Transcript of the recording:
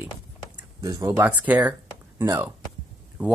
Does Roblox care? No.